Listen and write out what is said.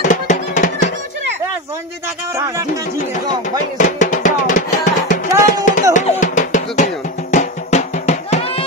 ଏ Sanjita.